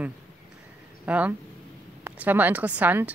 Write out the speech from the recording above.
Ja. Es wäre mal interessant.